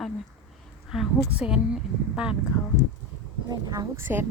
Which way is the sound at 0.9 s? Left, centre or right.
Centre.